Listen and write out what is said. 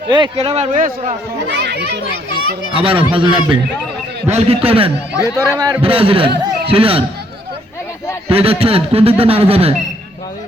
আবারও ফজল রাব্বি বল কিক করবেন ব্রাজিলের সিজার। পেয়ে যাচ্ছেন, কোন দিক দিয়ে মারা যাবে?